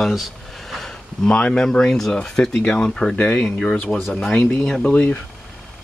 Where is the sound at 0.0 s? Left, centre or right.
Centre.